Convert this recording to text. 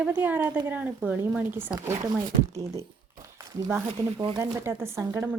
നിരവധി ആരാധകരാണ് പേളി മാണിക്ക് സപ്പോർട്ടുമായി എത്തിയത്. വിവാഹത്തിന് പോകാൻ പറ്റാത്ത സങ്കടമുണ്ട്.